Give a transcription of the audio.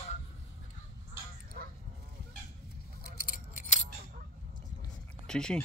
چی؟